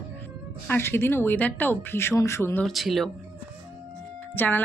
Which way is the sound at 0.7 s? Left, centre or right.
Left.